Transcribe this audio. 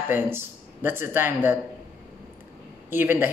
Happens, that's the time that even the